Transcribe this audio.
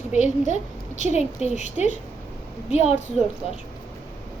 Gibi elimde iki renk değiştir 1+4 var.